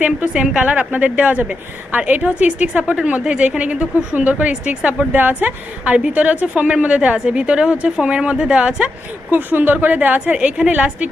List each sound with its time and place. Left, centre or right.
0.0 s a woman's voice: right
0.4 s a woman's voice: centre
0.7 s a woman's voice: right
9.3 s a woman's voice: right